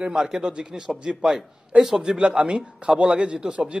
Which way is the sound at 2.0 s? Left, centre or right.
Right.